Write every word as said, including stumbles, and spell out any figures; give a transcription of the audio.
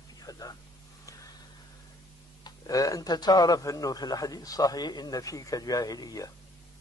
فيها الآن. أنت تعرف أنه في الحديث الصحيح إن فيك جاهلية.